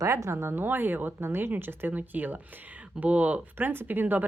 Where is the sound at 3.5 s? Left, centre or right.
Right.